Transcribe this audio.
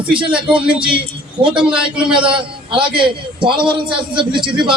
Official account నుంచి కూటమి నాయకుల మీద, అలాగే పోలవరం శాసనసభ్యులు చిర్రి.